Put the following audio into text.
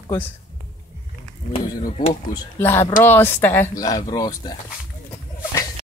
Puhkus. Muidu sinu puhkus Läheb rooste. Läheb rooste.